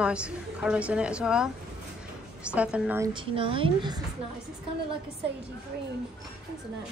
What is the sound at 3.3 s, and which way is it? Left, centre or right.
Speech, centre.